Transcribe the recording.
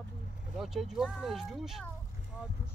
دا چه جواب کنش دوش؟ دوش.